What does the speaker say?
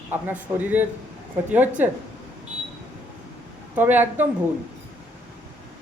আপনার শরীরের ক্ষতি হচ্ছে? তবে একদম ভুল।